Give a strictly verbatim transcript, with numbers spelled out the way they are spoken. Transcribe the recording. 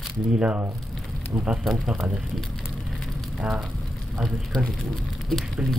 lila und was sonst noch alles gibt. Ja, also ich könnte jetzt in x-beliebigen